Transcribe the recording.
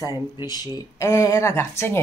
Semplici. E ragazze, niente.